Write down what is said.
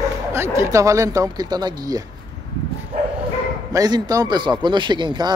Aqui ele tá valentão porque ele tá na guia. Mas então, pessoal, quando eu cheguei em casa,